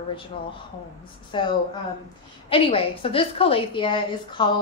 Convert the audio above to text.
Original homes. So anyway, so this Calathea is called